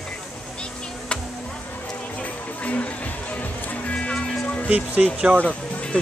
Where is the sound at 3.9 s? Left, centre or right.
Centre.